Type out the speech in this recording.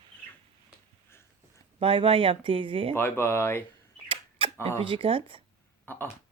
Bay bay yap teyzeye. Bay bay. Öpücük at. Aa.